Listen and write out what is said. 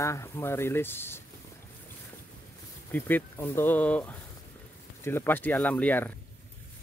Merilis bibit untuk dilepas di alam liar.